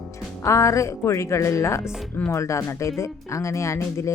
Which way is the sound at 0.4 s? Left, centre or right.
Left.